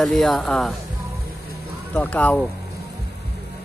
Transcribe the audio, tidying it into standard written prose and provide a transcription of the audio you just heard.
Ali a tocar o.